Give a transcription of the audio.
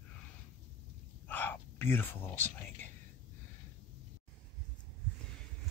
Oh, beautiful little snake.